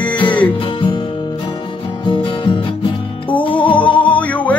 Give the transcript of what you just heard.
Ooh, you.